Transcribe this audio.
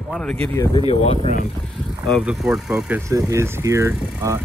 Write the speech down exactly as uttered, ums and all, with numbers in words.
I wanted to give you a video walk around of the Ford Focus. It is here uh,